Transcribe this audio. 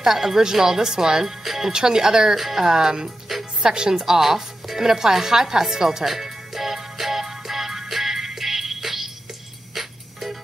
That original, this one, and turn the other sections off. I'm going to apply a high pass filter.